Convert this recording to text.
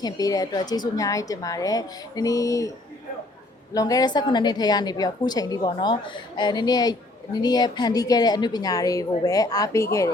ခင်ပေးတဲ့အတွက်ကျေးဇူးအများကြီးတင်ပါတယ်။နီနီလွန်ခဲ့တဲ့18နှစ်ထဲကနေပြီးတော့အခုချိန်ထိပေါ့နော်။နီနီရဲ့ဖန်တီးခဲ့တဲ့အနုပညာတွေကိုပဲအားပေးခဲ့တယ်။